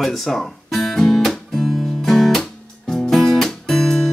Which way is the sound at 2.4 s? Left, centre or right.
Centre.